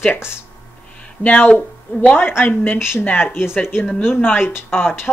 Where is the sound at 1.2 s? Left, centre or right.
Left.